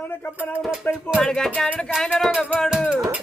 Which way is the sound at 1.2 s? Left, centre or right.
Centre.